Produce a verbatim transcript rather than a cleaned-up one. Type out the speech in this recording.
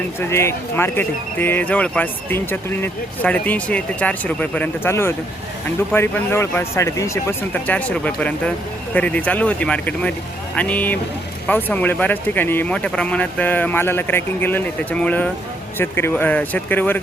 यांचं जे मार्केट आहे ते जवळपास तीनच्या तुलनेत साडेतीनशे ते चारशे रुपयेपर्यंत चालू होतं आणि दुपारी पण जवळपास साडेतीनशेपासून तर चारशे रुपयेपर्यंत खरेदी चालू होती मार्केटमध्ये. आणि पावसामुळे बऱ्याच ठिकाणी मोठ्या प्रमाणात अ, मालाला क्रॅकिंग केलेलं आहे, त्याच्यामुळं शेतकरी अ, शेतकरी वर्ग.